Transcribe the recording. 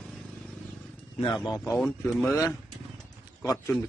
ណាបងប្អូនជួយមើលគាត់ជន។